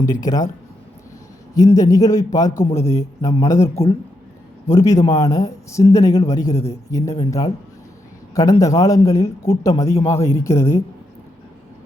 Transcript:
கொண்டிருக்கிறார். இந்த நிகழ்வை பார்க்கும் பொழுது நம் மனதிற்குள் ஒருவிதமான சிந்தனைகள் வருகிறது. என்னவென்றால், கடந்த காலங்களில் கூட்டம் அதிகமாக இருக்கிறது.